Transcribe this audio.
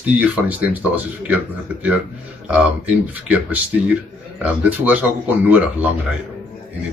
Bestuur van die stemstasies verkeerd interpreteer en verkeerd bestuur. Dit veroorsaak ook onnodig lang rye. En die